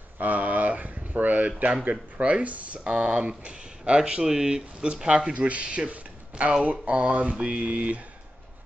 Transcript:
For a damn good price. Actually, this package was shipped out on the